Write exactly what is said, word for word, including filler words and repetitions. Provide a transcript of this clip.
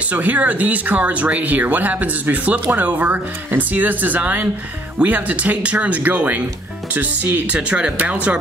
So here are these cards right here. What happens is we flip one over and see this design? We have to take turns going to see, to try to bounce our